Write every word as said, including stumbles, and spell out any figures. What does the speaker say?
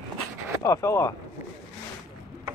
Oh, I fell off.